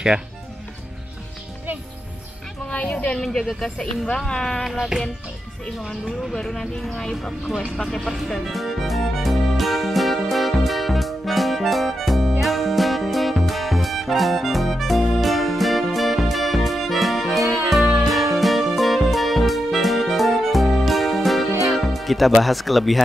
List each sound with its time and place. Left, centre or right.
2.7 s a sound: left
3.3 s speech: centre
4.6 s speech: centre
6.3 s speech: centre
7.7 s music: centre
21.6 s speech: centre